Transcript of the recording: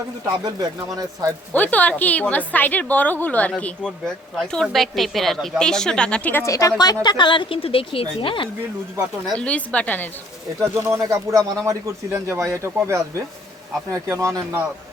কিন্তু travel bag না, মানে সাইড। ওই তো আর কি, সাইডের বড়গুলো আর কি। টোট ব্যাগ, প্রাইস টোট ব্যাগ টাইপের আর কি, 2300 টাকা, ঠিক আছে। এটা কয়েকটা কালার কিন্তু দেখিয়েছি, হ্যাঁ। লুজ বাটনের। লুইস বাটনের। এটার জন্য অনেক আপুরা মারামারি করছিলেন যে ভাই এটা কবে আসবে, আপনারা কেন আনেন না।